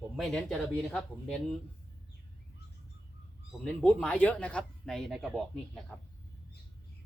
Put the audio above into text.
ผมไม่เน้นจาระบีนะครับ ผมเน้น บูทไม้เยอะนะครับ ในกระบอกนี่นะครับ